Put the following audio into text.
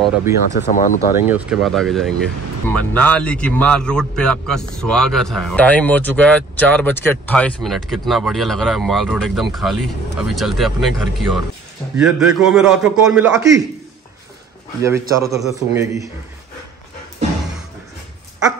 और अभी यहाँ से सामान उतारेंगे, उसके बाद आगे जाएंगे। मनाली की माल रोड पे आपका स्वागत है। टाइम हो चुका है 4:28। कितना बढ़िया लग रहा है माल रोड, एकदम खाली। अभी चलते हैं अपने घर की ओर। ये देखो हमें रात को कौन मिला, अकी। ये अभी चारों तरफ से सूंघेगी।